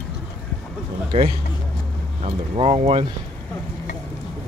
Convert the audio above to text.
Okay, I'm the wrong one.